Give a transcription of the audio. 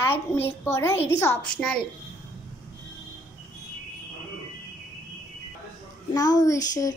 Add milk powder, it is optional. Now we should